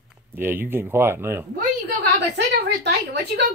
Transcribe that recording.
Yeah, you getting quiet now. Where you go? I've been sitting over here thinking. What you gonna